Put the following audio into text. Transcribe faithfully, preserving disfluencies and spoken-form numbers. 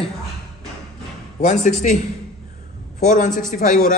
One sixty four one sixty five हो रहा है।